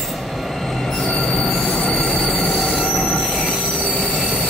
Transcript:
(no speech)